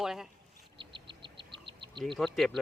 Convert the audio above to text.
เลยค่ะ ยิงทดเจ็บเลย